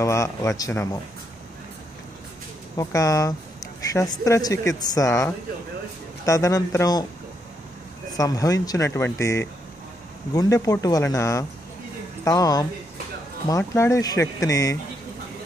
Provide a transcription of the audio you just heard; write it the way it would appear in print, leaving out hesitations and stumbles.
వచనము. ఒక శస్త్రచికిత్స తదనంతరం సంభవించినటువంటి గుండెపోటు వలన టామ్ మాట్లాడే శక్తిని.